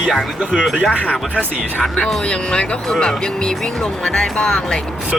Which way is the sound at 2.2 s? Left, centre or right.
Left.